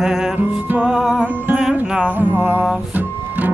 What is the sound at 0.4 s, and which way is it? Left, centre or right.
Music, right.